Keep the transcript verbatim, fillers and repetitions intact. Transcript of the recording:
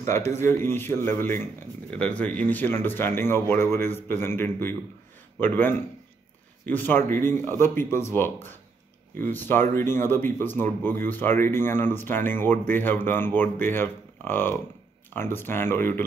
That is your initial leveling, and that is your initial understanding of whatever is presented to you. But when you start reading other people's work, you start reading other people's notebook, you start reading and understanding what they have done, what they have uh, understand or utilized.